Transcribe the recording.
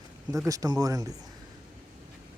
ഇതൊക്കെ ഇഷ്ടം പോലെ ഉണ്ട്.